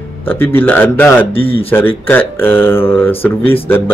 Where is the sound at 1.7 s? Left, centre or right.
Centre.